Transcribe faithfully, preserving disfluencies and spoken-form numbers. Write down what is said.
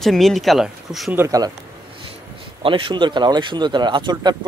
হচ্ছে mint colour, খুব সুন্দর কালার, অনেক সুন্দর কালার, অনেক সুন্দর কালার। আঁচলটা।